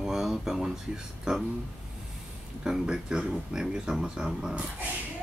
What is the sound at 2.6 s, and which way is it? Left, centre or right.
Speech, centre.